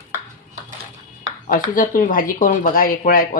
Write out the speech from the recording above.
अशी जर तुम्ही भाजी करून बघा एक वेळा.